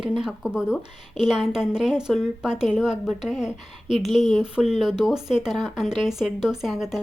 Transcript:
ನೀರನ್ನು ಹಾಕ್ಕೋಬೋದು. ಇಲ್ಲ ಅಂತಂದರೆ ಸ್ವಲ್ಪ ತೆಳು ಆಗಿಬಿಟ್ರೆ ಇಡ್ಲಿ ಫುಲ್ ದೋಸೆ ಥರ, ಅಂದರೆ ಸೆಟ್ ದೋಸೆ ಆಗುತ್ತಲ್ಲ.